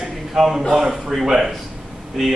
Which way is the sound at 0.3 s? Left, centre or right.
Centre.